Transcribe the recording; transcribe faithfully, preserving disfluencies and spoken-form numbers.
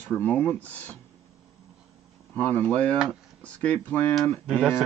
Desperate Moments. Han and Leia, Escape Plan, Dude, that's a